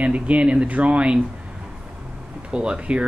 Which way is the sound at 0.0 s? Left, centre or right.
Right.